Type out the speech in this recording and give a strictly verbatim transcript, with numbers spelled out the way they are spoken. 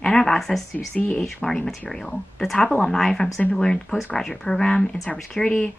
And have access to C E H learning material. The top alumni from Simplilearn's postgraduate program in cybersecurity.